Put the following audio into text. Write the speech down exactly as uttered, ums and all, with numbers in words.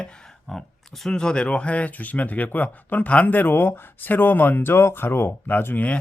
어, 순서대로 해 주시면 되겠고요. 또는 반대로 세로 먼저 가로 나중에.